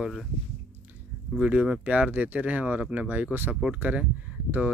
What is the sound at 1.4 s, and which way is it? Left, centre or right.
Speech, right.